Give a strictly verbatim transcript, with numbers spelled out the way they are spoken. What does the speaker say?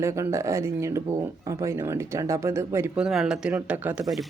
കൊണ്ട് അരിഞ്ഞിട്ട് പോവും. അപ്പോൾ അതിന് വേണ്ടിയിട്ടാണ്. അപ്പോൾ ഇത് പരിപ്പൊന്നും വെള്ളത്തിലിട്ടേക്കാത്ത പരിപ്പ്.